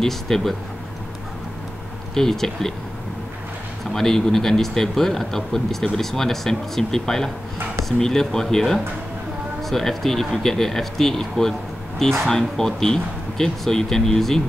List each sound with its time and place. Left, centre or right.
0.0 s speech: centre
2.1 s speech: centre
3.9 s speech: centre